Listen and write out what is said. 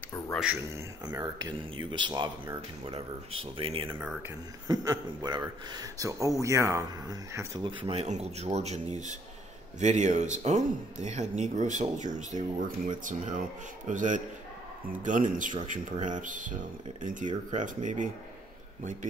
Or Russian American, Yugoslav American, whatever, Slovenian American, whatever. So, oh yeah, I have to look for my Uncle George in these videos. Oh, they had Negro soldiers they were working with somehow. Was that gun instruction, perhaps? So anti-aircraft, maybe? Might be.